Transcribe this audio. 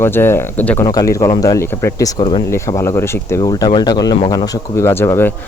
যে কোনো কালির কলম দ্বারা লেখা প্র্যাকটিস করবেন, লেখা ভালো করে শিখতে হবে। উল্টাপাল্টা করলে মগা নকশা খুবই বাজেভাবে।